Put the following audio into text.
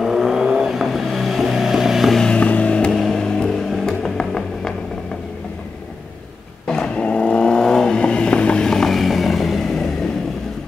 (no speech)